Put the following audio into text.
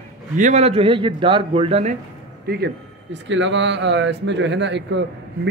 ये वाला जो है ये डार्क गोल्डन है, ठीक है। इसके अलावा इसमें जो है ना एक।